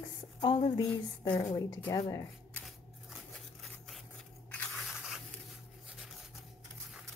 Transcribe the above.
Mix all of these thoroughly together.